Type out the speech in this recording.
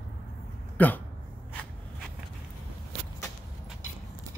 Go.